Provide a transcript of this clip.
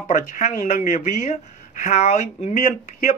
ប្រឆាំងនឹងនាវា ហើយមានភាព